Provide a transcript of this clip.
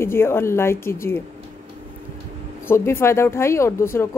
कीजिए और लाइक कीजिए। ख़ुद भी फ़ायदा उठाइए और दूसरों को।